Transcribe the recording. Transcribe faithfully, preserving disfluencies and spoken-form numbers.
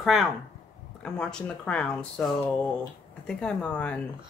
Crown. I'm watching The Crown, so I think I'm on.